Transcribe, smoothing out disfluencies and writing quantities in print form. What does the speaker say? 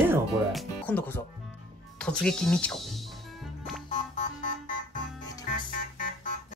えのこれ。今度こそ突撃みちこ。寝てます。